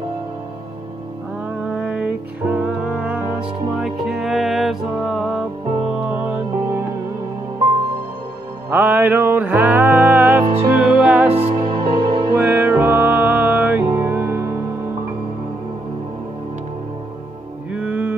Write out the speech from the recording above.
I cast my cares upon you. I don't have to ask, where are you? You.